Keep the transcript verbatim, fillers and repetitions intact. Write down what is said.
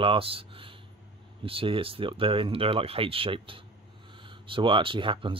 Glass. You see, it's the, they're in, they're like H-shaped. So what actually happens